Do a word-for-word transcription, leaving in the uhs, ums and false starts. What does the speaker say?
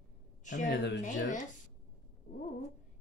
How many of those Joe Namath. Ooh.